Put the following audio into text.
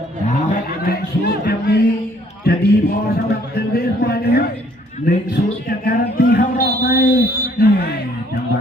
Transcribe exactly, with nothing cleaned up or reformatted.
เอาครับหนึ่งศูนย์จะมีจะดีพอสำหรับเดอะเบสบอยนะครับหนึ่งศูนย์จะการันตีเข้ารอบไหมแหม่จังหวะ